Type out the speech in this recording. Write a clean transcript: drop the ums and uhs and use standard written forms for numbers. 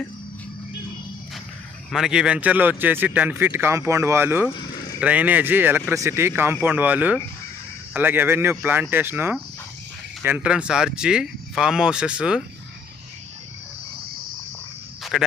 మనకి ఈ వెంచర్లో వచ్చేసి 10 feet compound wall, drainage, electricity, compound wall, అలాగే avenue plantation, entrance arch, farm houses. ఇక్కడ.